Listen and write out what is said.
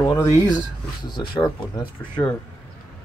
One of these. This is a sharp one, that's for sure.